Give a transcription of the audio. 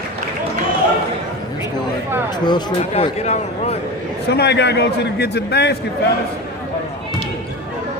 He scored 12 straight points. Somebody gotta go to get to the basket, fellas.